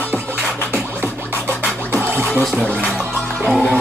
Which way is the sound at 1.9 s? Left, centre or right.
Right.